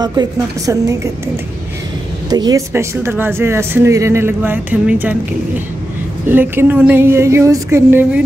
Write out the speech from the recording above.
को इतना पसंद नहीं करती थी। तो ये स्पेशल दरवाजे हसन वीरे ने लगवाए थे अम्मी जान के लिए, लेकिन उन्हें ये यूज़ करने भी।